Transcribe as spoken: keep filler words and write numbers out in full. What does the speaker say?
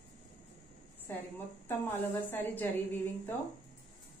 శారీ మొత్తం all over sari zari weaving తో.